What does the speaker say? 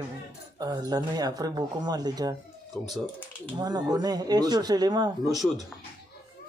La nuit après beaucoup mal déjà. Comme ça. Moi, on connaît. Et sur les mains. L'eau chaude.